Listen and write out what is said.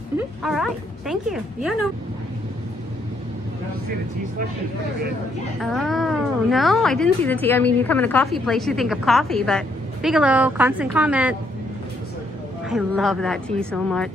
All right, thank you. Yeah, no. Did you see the tea selection is pretty good. Oh, no, I didn't see the tea. I mean, you come in a coffee place, you think of coffee, but Bigelow, constant comment. I love that tea so much.